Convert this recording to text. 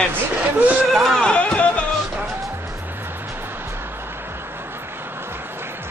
Make them stop.